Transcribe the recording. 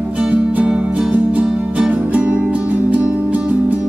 (no speech)